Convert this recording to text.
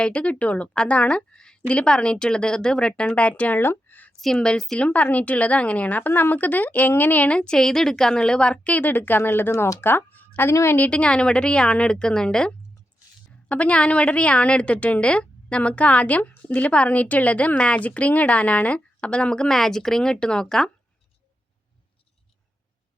ആയിട്ട് കിട്ടുള്ളൂ. അതാണ് ഇതിൽ പറഞ്ഞിട്ടുള്ളത്. ഇത് റിട്ടേൺ പാറ്റേണിലും സിമ്പിൾസിലും പറഞ്ഞിട്ടുള്ളത് അങ്ങനെയാണ്. അപ്പം നമുക്കിത് എങ്ങനെയാണ് ചെയ്തെടുക്കുക എന്നുള്ളത്, വർക്ക് ചെയ്തെടുക്കുക എന്നുള്ളത് നോക്കാം. അതിന് വേണ്ടിയിട്ട് ഞാനിവിടെ ഒരു യാൺ എടുക്കുന്നുണ്ട്. അപ്പം ഞാനിവിടെ ഒരു യാൺ എടുത്തിട്ടുണ്ട്. നമുക്ക് ആദ്യം ഇതിൽ പറഞ്ഞിട്ടുള്ളത് മാജിക് റിങ് ഇടാനാണ്. അപ്പം നമുക്ക് മാജിക് റിങ് ഇട്ട് നോക്കാം.